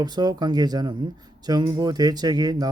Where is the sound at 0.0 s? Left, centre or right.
Centre.